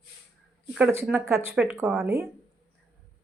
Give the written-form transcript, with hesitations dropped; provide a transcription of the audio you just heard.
ఇక్కడ చిన్న ఖర్చు పెట్టుకోవాలి.